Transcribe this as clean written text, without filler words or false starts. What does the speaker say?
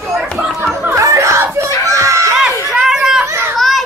Yes, turn off the lights.